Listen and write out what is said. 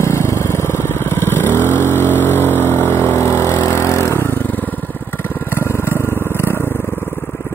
(no speech)